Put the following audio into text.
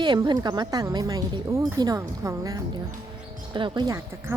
เอ็มเพิ่นก็มาตั้งใหม่ๆเด้โอ้พี่น้องของน้ำเดี๋ยว เราก็อยากจะเข้า